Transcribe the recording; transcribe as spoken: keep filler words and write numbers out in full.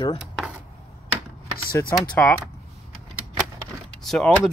Sits on top. So all the